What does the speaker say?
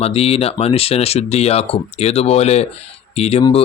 Medina മനുഷ്യനെ ശുദ്ധിയാക്കും. ഏതുപോലെ ഇരുമ്പ്.